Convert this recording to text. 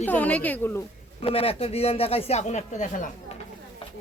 তো অনেক এগুলো। একটা ডিজাইন দেখাইছি, এখন একটা দেখালাম।